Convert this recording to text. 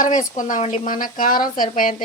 వేసుకుందామండి. మన కారం సరిపోయేంత.